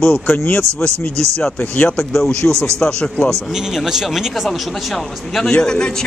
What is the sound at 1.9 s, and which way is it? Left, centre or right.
Speech, centre.